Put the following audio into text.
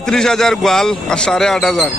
30,000 গোয়াল আর 8,500।